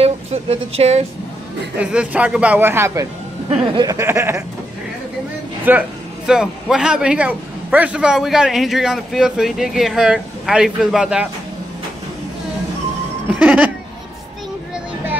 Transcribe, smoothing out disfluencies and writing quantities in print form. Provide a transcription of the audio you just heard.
At the chairs. Let's talk about what happened. So what happened? First of all, we got an injury on the field, so he did get hurt. How do you feel about that? It stings really bad.